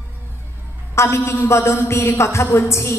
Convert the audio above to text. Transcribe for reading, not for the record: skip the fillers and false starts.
আমি কিংবদন্তির কথা বলছি।